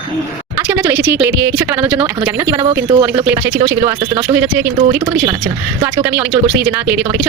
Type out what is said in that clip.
আজকে আমরা চলে এসেছি ক্লে দিয়ে কিছু একটা বানানোর জন্য। এখনো জানি না কি বানাবো, কিন্তু অনেকগুলো ক্লে বাসায় ছিল, সেগুলো আস্তে আস্তে নষ্ট হয়ে যাচ্ছে, কিন্তু ঋতু কোনো কিছু বানাচ্ছে না। তো আজকে ওকে আমি অনেক জোর করছি যে না, ক্লে দিয়ে তোমাকে কিছু।